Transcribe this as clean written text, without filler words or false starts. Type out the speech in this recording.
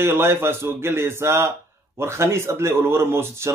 Live aa soo gelaysaa. War khaniis adle olwar mowsid.